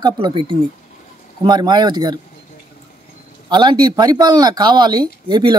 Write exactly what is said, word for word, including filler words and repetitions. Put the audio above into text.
కప్పులో పెట్టింది కుమారి మాయావతి గారు. అలాంటి పరిపాలన కావాలి ఏపీలో.